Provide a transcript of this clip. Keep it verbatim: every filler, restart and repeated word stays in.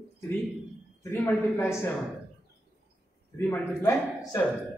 Three, three multiply seven, three multiply seven.